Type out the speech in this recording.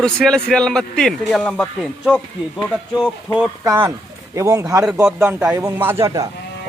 সিরিয়ালে serial number 3। Serial number 3। চোখ কি গরুটার চোখ, ঠোঁট, কান এবং ঘাড়ের গদ্দানটা এবং মাজাটা।